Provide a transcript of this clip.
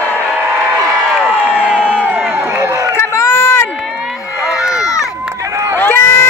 Come on! Go!